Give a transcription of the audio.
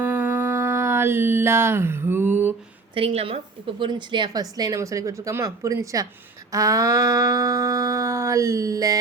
அல்லாஹூ. சரிங்களாம்மா? இப்போ புரிஞ்சுச்சு இல்லையா? ஃபர்ஸ்ட் லைன் நம்ம சொல்லி கொடுத்துருக்கோமா? புரிஞ்சுச்சா? அல்ல.